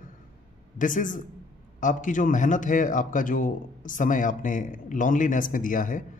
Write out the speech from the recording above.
This is आपकी जो मेहनत है, आपका जो समय आपने लोनलीनेस में दिया है।